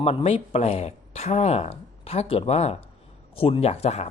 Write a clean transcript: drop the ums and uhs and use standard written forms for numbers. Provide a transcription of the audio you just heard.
มันไม่แปลกถ้าเกิดว่า คุณอยากจะหา